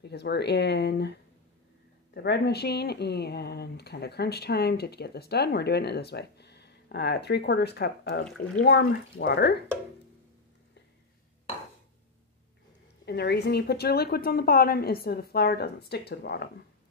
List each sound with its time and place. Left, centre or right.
0.0 s speech: left
2.1 s speech: left
13.0 s a woman's voice: left